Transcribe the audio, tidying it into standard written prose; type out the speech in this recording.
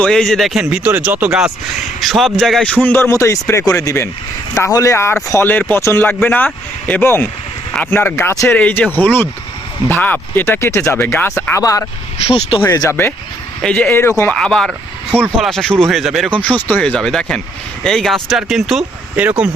তো এই যে দেখেন ভিতরে যত গাছ সব জায়গায় সুন্দর মতো স্প্রে করে দিবেন, তাহলে আর ফলের পচন লাগবে না এবং আপনার গাছের এই যে হলুদ ভাব এটা কেটে যাবে, গাছ আবার সুস্থ হয়ে যাবে। এই যে এইরকম আবার ফুল ফল আসা শুরু হয়ে যাবে, এরকম সুস্থ হয়ে যাবে। দেখেন এই গাছটার কিন্তু এরকম।